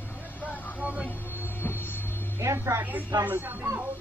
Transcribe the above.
Amtrak is coming.